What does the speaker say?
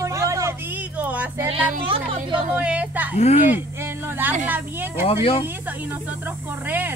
Yo le digo, hacer la pista como esta, enlodarla bien, que esté bien listo, y nosotros correr.